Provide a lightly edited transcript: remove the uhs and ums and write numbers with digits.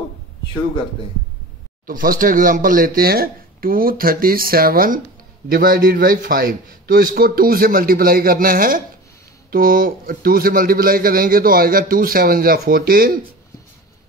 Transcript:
शुरू करते हैं। तो फर्स्ट एग्जांपल लेते हैं 237 डिवाइडेड बाई 5। तो इसको 2 से मल्टीप्लाई करना है, तो 2 से मल्टीप्लाई करेंगे तो आएगा 2 7 जा 14।